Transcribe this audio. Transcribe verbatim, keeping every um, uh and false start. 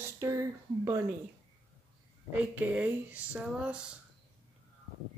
Mister Bunny, A K A Sebas.